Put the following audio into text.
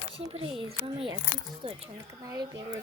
Всім привіт, з вами я, Світсточа, на каналі Білий.